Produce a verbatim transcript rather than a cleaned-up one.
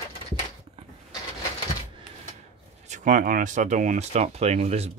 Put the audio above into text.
To be quite honest, I don't want to start playing with this.